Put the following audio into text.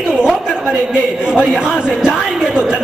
होकर मरेंगे और यहाँ से जाएंगे तो।